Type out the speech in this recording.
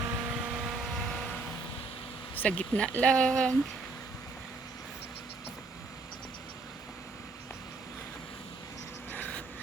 Sa gitna lang.